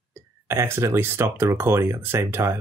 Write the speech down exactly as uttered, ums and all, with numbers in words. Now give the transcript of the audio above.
I accidentally stopped the recording at the same time.